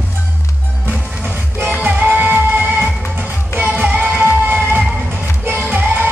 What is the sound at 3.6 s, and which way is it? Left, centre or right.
Music, right.